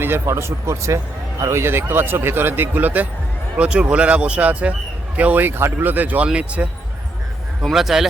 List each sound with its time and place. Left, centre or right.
0.0 s speech: right; by 6.7 s centre
7.6 s a man's voice: centre